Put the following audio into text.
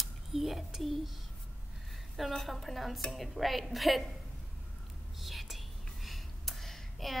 Yeti. I don't know if I'm pronouncing it right, but Yeti.